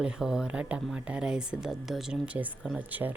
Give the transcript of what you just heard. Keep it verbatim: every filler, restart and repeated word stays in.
పులిహోర, టమాటా rice దద్దోజనం చేసుకొని వచ్చారు.